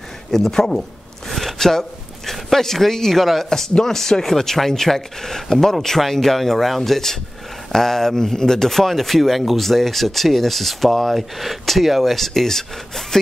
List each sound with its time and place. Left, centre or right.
0.3 s speech: centre
0.6 s a man's voice: left
1.6 s a sound: centre
2.3 s speech: centre